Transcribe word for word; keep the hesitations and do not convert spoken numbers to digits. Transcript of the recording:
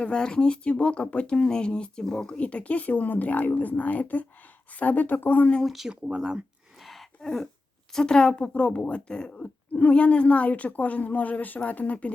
Верхній стібок, а потім нижній стібок. І таке сі умудряю, ви знаєте. Себе такого не очікувала. Це треба попробувати. Ну, я не знаю, чи кожен зможе вишивати на.